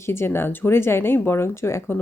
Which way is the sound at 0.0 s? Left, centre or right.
Left.